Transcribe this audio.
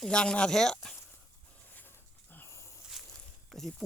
ยางนาแท้ ก็สิป